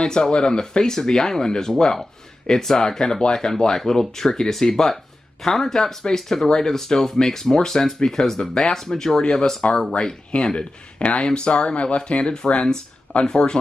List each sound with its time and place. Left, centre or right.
0.0 s speech: centre